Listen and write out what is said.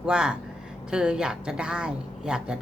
ว่าเธออยากจะได้อยากจะ